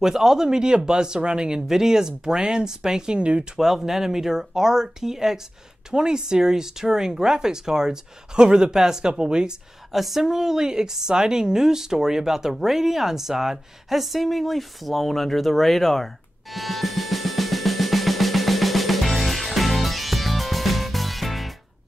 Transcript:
With all the media buzz surrounding NVIDIA's brand spanking new 12nm RTX 20 series Turing graphics cards over the past couple weeks, a similarly exciting news story about the Radeon side has seemingly flown under the radar.